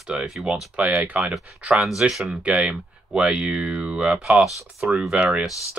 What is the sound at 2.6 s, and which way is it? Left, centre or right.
Speech, centre.